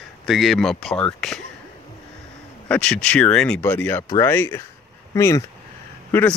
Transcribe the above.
They gave him a park. That should cheer anybody up, right? I mean, who doesn't